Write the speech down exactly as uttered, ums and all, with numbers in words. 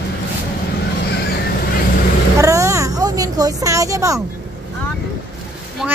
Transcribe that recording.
រើអូយមានក្រូចសើចទេបង? អត់។